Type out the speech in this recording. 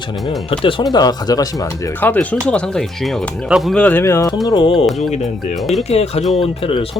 전에는 절대 손에다가 가져가시면 안 돼요. 카드의 순서가 상당히 중요하거든요. 다 분배가 되면 손으로 가져오게 되는데요. 이렇게 가져온 패를 손